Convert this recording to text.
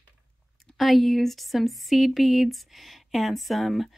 I used some seed beads and some